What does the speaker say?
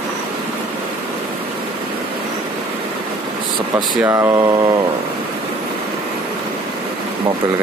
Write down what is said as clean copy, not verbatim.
Spesial mobil.